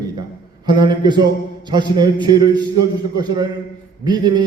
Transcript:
하나님께서 자신의 죄를 씻어주실 것이라는 믿음이.